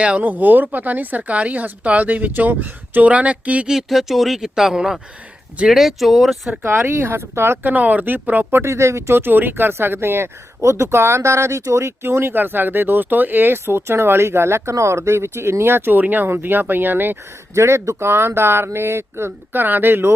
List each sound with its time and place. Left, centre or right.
0.2 s speech: right
3.7 s speech: centre
6.6 s speech: right
7.6 s speech: right
8.5 s speech: right
9.1 s speech: right
10.6 s speech: right
12.0 s speech: right
12.3 s speech: right
16.0 s speech: right
17.5 s speech: right
19.6 s speech: right